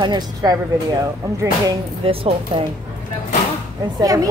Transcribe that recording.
100 subscriber video. I'm drinking this whole thing instead of